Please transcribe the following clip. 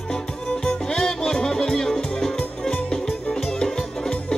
Έμορφα παιδιά.